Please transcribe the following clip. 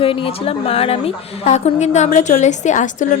হয়ে নিয়েছিলাম মা আর আমি। এখন কিন্তু আমরা চলে এসেছি আস্তুলন।